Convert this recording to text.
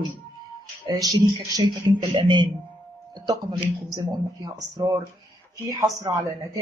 شريكك شايفك انت الأمان. الطاقة ما بينكم زي ما قلنا فيها أسرار، في حسرة على نتائج.